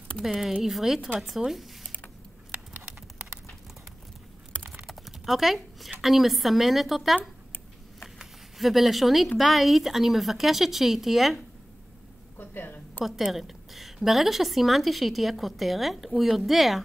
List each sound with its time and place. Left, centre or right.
0.2 s a woman's voice: centre
4.8 s a sound: centre
5.9 s a woman's voice: centre
8.2 s a woman's voice: centre
12.4 s a sound: left
13.0 s a woman's voice: centre